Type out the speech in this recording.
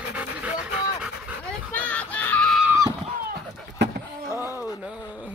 Oh no.